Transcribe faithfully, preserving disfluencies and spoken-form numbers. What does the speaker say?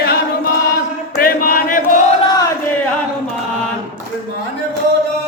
हनुमान, प्रेमाने बोला जय हनुमान. प्रेमाने बोला.